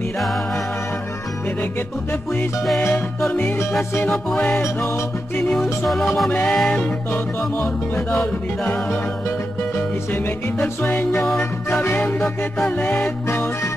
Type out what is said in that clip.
Mirar. Desde que tú te fuiste, dormir casi no puedo, si ni un solo momento tu amor puedo olvidar. Y se me quita el sueño sabiendo que estás lejos.